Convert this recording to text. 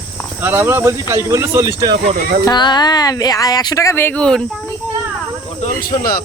আর আমরা বলছি কালকে বললো 40 টাকা পটল। হ্যাঁ, 100 টাকা বেগুন। পটল সোনা।